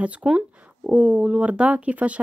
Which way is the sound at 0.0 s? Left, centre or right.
Right.